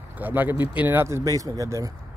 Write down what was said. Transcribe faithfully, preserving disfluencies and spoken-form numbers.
I'm not gonna be in and out this basement, goddammit.